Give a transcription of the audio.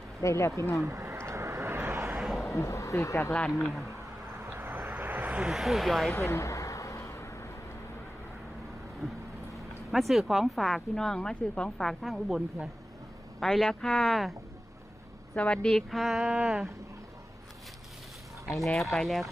ได้แล้วพี่น้อง นี่ซื้อจากร้านนี้ค่ะ คุณครูย้อยเพิ่น มาซื้อของฝากพี่น้อง มาซื้อของฝากทางอุบลเถอะ ไปแล้วค่ะ สวัสดีค่ะ ไปแล้ว ไปแล้ว